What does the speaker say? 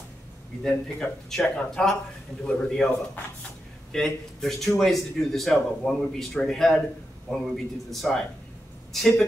We then pick up the check on top and deliver the elbow. Okay, there's two ways to do this elbow. One would be straight ahead, one would be to the side. Typically,